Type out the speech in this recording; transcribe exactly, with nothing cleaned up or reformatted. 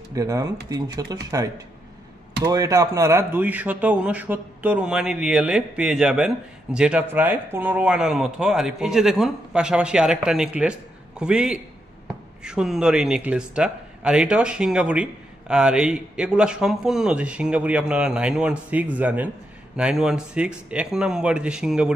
গ্রাম তিনশত ষাট। তো এটা আপনারা দুইশত উনসত্তর ওমানি রিয়েলে পেয়ে যাবেন, যেটা প্রায় পনেরো আনার মতো। আর এই যে দেখুন পাশাপাশি আরেকটা নেকলেস, খুবই সুন্দর এই নেকলেসটা, আর এটাও সিঙ্গাপুরি। আর এই এগুলা সম্পূর্ণ যে সিঙ্গাপুরি আপনারা nine one six জানেন, nine one six এক নম্বর যে সিঙ্গাপুরি।